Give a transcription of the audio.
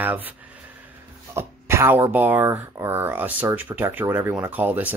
Have a power bar or a surge protector, whatever you want to call this.